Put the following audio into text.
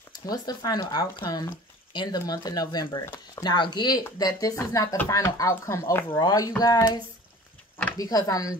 What's the final outcome in the month of November? Now, I get that this is not the final outcome overall, you guys, because I'm